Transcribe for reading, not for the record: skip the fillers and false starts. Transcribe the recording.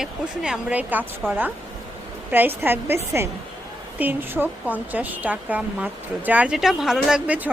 এক পোর্শনে আমরা এই কাজ করা, প্রাইস থাকবে সেম 350 টাকা মাত্র। যার যেটা ভালো লাগবে।